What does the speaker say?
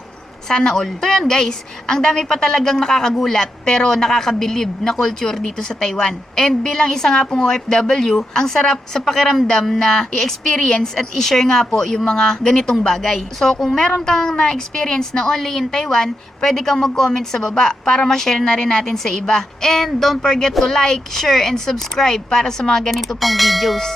Sana all. So yun guys, ang dami pa talagang nakakagulat pero nakakabilib na culture dito sa Taiwan. And bilang isa nga pong OFW, ang sarap sa pakiramdam na i-experience at i-share nga po yung mga ganitong bagay. So kung meron kang na-experience na only in Taiwan, pwede kang mag-comment sa baba para ma-share na rin natin sa iba. And don't forget to like, share, and subscribe para sa mga ganito pang videos.